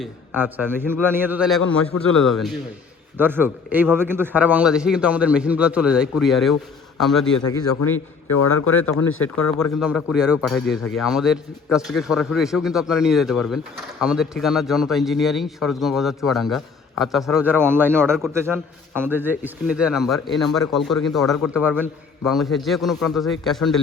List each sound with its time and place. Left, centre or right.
0.0 s a man's voice: centre
8.3 s speech: left
9.8 s a man's voice: centre